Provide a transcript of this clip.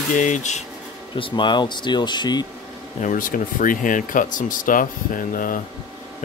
Gauge, just mild steel sheet, and we're just going to freehand cut some stuff, and